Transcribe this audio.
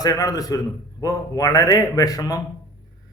തൃശ്ശൂരിൽ നിന്ന്. അപ്പോൾ വളരെ വിഷമം.